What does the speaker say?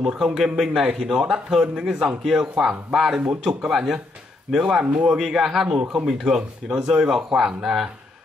10 Gaming này thì nó đắt hơn những cái dòng kia khoảng 3 đến 4 chục các bạn nhé. Nếu các bạn mua Giga H110 bình thường thì nó rơi vào khoảng là